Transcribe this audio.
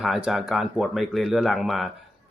หายจากการปวดไมเกรนเรื้อรังมา